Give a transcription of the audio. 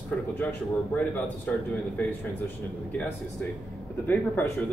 Critical juncture, we're right about to start doing the phase transition into the gaseous state, but the vapor pressure of